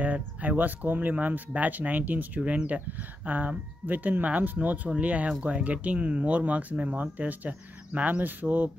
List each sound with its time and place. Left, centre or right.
0.0 s speech: right